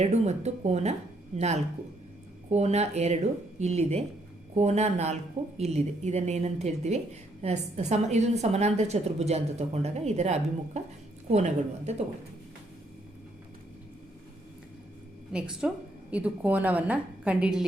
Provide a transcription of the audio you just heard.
2 ಮತ್ತು ಕೋನ 4. ಕೋನ 2 ಇಲ್ಲಿದೆ, ಕೋನ 4 ಇಲ್ಲಿದೆ. ಇದನ್ನು ಏನಂತ ಹೇಳ್ತೀವಿ? ಇದೊಂದು ಸಮಾನಾಂತರ ಚತುರ್ಭುಜ ಅಂತ ತಗೊಂಡಾಗ ಇದರ ಅಭಿಮುಖ ಕೋನಗಳು ಅಂತ ತಗೊಳ್ತೀವಿ. ನೆಕ್ಸ್ಟು ಇದು ಕೋನವನ್ನು ಕಂಡುಹಿಡಲಿ.